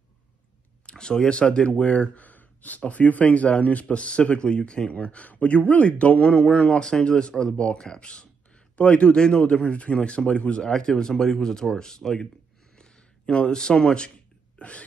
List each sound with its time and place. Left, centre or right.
0.8 s speech: centre
10.6 s speech: centre
12.7 s a sound: centre